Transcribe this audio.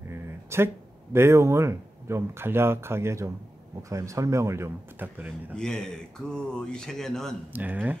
책 내용을 좀 간략하게 좀 목사님 설명을 좀 부탁드립니다. 예, 이 책에는 네.